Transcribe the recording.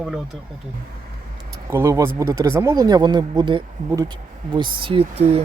Отут. Коли у вас буде три замовлення, вони будуть висіти.